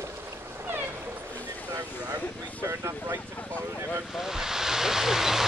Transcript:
Round, we turned up right and followed him out.